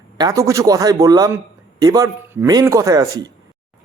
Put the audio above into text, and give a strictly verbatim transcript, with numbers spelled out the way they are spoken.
এত কিছু কথাই বললাম, এবার মেন কথায় আসি।